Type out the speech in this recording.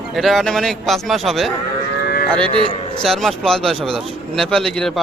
এটা আনুমানিক 5 মাস হবে, আর এটি 4 মাস প্লাস বয়স হবে দর্শক। নেপালি গিরের।